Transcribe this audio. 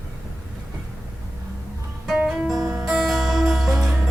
(no speech)